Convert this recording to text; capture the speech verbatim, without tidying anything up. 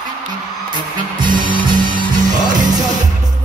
어디서.